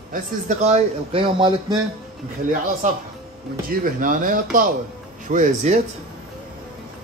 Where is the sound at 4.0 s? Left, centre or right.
Right.